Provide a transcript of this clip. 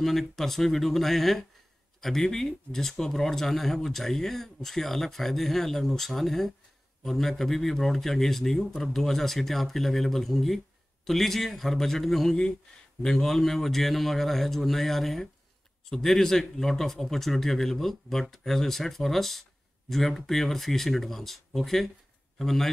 मैंने परसों ही वीडियो बनाए हैं। अभी भी जिसको अब्रॉड जाना है वो जाइए, उसके अलग फ़ायदे हैं, अलग नुकसान हैं, और मैं कभी भी अब्रॉड के अगेंस्ट नहीं हूँ। पर अब 2000 सीटें आपके लिए अवेलेबल होंगी तो लीजिए, हर बजट में होंगी। बंगाल में वो JNM वगैरह है जो नए आ रहे हैं। So there is a lot of opportunity available, but as I said, for us you have to pay our fees in advance. Okay, have a nice.